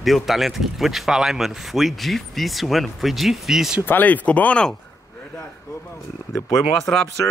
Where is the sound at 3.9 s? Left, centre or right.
Left.